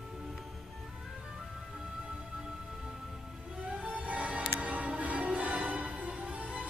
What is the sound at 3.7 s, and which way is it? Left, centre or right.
Music, right.